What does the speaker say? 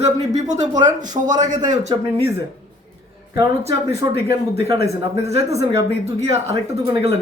আপনি বিপদে পড়েন সবার আগে তাই হচ্ছে আপনি নিজে, কারণ হচ্ছে আপনি সঠিক জ্ঞান বুদ্ধি খাটাইছেন। আপনি যে যাইতেছেন, আপনি কিন্তু গিয়ে আরেকটা দোকানে গেলেন।